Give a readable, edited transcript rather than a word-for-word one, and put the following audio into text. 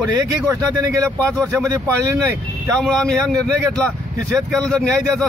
पण एकही घोषणा त्यांनी गेल्या 5 वर्षामध्ये पाळली नाही. त्यामुळे आम्ही हा निर्णय घेतला की शेतकऱ्याला जर न्याय द्यायचा.